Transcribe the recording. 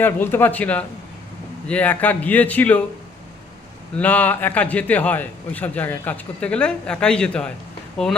আর বলতে পারছি না যে একা গিয়েছিল না একা যেতে হয়, ওই সব জায়গায় কাজ করতে গেলে একাই যেতে হয়।